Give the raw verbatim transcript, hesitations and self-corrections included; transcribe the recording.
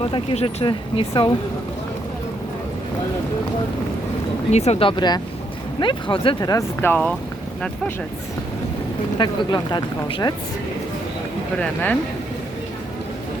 Bo takie rzeczy nie są nie są dobre. No i wchodzę teraz do na dworzec. Tak wygląda dworzec Bremen.